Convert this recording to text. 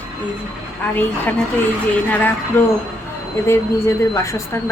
এই যে, আর এইখানে তো এই যে এনারা পুরো এদের নিজেদের বাসস্থান।